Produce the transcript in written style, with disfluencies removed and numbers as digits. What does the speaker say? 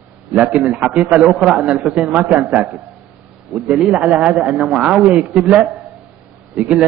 لكن الحقيقة الأخرى أن الحسين ما كان ساكت، والدليل على هذا أن معاوية يكتب له، يقول له.